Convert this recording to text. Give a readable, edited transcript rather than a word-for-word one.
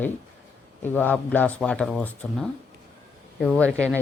ఇగో half glass water పోస్తున్నా. ఎవరికైనా.